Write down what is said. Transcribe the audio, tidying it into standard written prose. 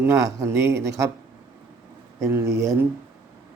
หน้าคันนี้นะครับ เป็นเหรียญ